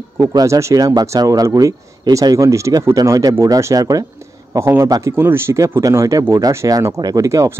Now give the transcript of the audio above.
কোকৰাঝাৰ, চিৰাং, বাক্সা আৰু ওদালগুৰি, এই চাৰিখন ডিষ্ট্ৰিক্টে ভূটানৰ সৈতে বৰ্ডাৰ শ্বেয়াৰ কৰে। অসমৰ বাকী কোনো ডিষ্ট্ৰিক্টে ভূটানৰ সৈতে বৰ্ডাৰ শ্বেয়াৰ নকৰে। গতিকে অপশ্যন